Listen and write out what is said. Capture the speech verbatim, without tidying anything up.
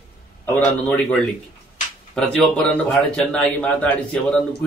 ಅವರನ್ನು ನೋಡಿಕೊಳ್ಳಿಕ್ಕೆ. ಪ್ರತಿಯೊಬ್ಬರನ್ನು ಬಹಳ ಚೆನ್ನಾಗಿ ಮಾತಾಡಿಸಿ ಅವರನ್ನು.